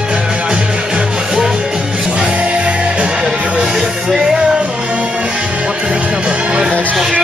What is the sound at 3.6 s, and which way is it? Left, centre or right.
Music, centre.